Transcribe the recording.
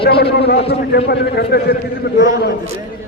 రాష్ట్రం మీకేం పని? కట్టే చేతికి మీరు దూరం ఉండాలి.